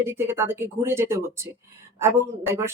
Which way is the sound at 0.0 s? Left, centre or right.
Centre.